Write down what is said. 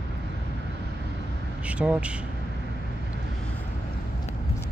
Start.